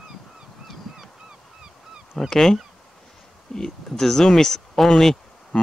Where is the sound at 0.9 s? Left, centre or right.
Centre.